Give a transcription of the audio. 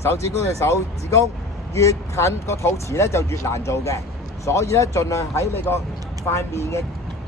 手指公對手指公，越近個肚臍咧就越難做嘅，所以咧盡量喺你個塊面嘅。